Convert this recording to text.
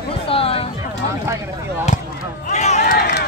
Who's